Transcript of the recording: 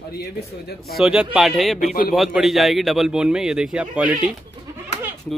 और ये भी सोजत। सोजत पाट है ये, बिल्कुल बहुत बड़ी जाएगी डबल बोन में। ये देखिए आप क्वालिटी।